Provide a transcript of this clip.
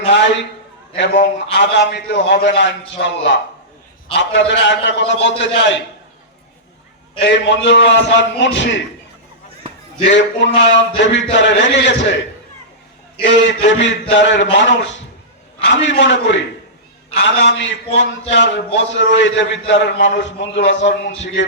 নাই এবং আগামীতে হবে না ইনশাল্লাহ। আপনাদের একটা কথা বলতে চাই, এই মঞ্জুরুল হাসান মুন্সি যে উন্নয়ন দেবিদ্বারে রেখে গেছে, এই দেবিদ্বারের মানুষ আমি মনে করি আগামী 50 বছর এই দেবিদ্বারের মানুষ মঞ্জুর হাসান মুন্সিকে।